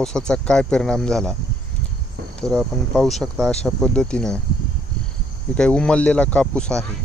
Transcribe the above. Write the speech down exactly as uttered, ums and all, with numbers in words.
पावसाचा काय परिणाम झाला, तर आपण पाहू शकता अशा पद्धतीनं हे काही उमललेला कापूस आहे.